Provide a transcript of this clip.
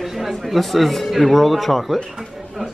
This is the World of Chocolate.